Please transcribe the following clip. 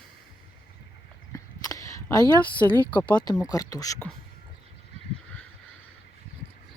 А я в селі копатиму картошку.